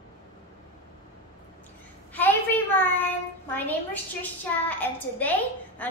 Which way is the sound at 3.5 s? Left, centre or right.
Centre.